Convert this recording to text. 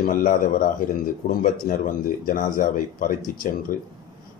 அல்லாதவராக இருந்து குடும்பத்தினர் வந்து ஜனாசாவை பறித்து சென்று